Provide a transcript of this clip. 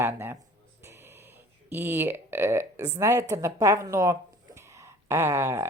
І, знаєте, напевно,